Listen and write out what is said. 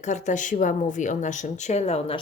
Karta siła mówi o naszym ciele, o naszym